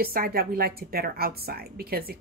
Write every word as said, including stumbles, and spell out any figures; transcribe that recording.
Decided that we liked it better outside because it